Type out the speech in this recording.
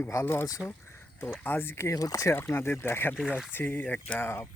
ভালো আছো। তো আজকে হচ্ছে আপনাদের দেখাতে যাচ্ছি একটা।